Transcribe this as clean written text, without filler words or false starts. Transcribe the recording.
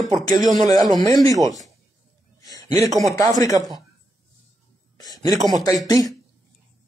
Por qué Dios no le da a los mendigos. Mire cómo está África, po. Mire cómo está Haití.